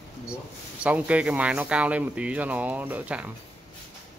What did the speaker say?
Xong kê cái mái nó cao lên một tí cho nó đỡ chạm.